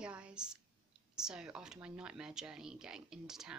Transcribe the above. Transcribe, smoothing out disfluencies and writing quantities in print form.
Guys, so after my nightmare journey getting into town.